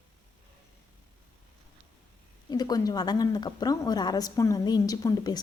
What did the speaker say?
இது கொஞ்சம் வதங்கினதுக்கப்புறம் ஒரு அரை ஸ்பூன் வந்து இஞ்சி பூண்டு பேஸ்ட்.